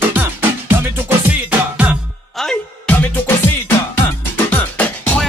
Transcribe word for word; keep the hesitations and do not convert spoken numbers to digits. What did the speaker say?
Ah, dame tu cosita, ah, ay, dame tu cosita, ah, ah.